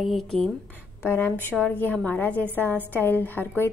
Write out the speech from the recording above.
ये गेम, पर I am sure ये हमारा जैसा स्टाइल हर कोई।